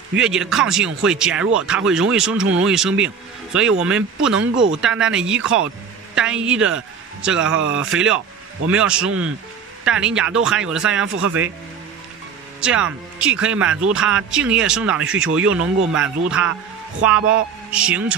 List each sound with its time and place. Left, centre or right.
0.1 s a man's voice: centre
7.4 s speech: right
7.7 s speech: centre
12.5 s speech: centre